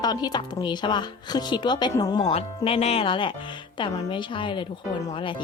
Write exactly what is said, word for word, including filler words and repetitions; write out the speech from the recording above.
ตอนที่จับตรงนี้ใช่ป่ะ คือคิดว่าเป็นน้องมอสแน่ ๆ แล้วแหละ แต่มันไม่ใช่เลยทุกคนมอสแหละ.